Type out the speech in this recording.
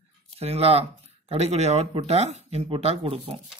சரிங்களா? கிடைக்கக்கூடிய அவுட்புட்டை இன்புட்டாக கொடுப்போம்.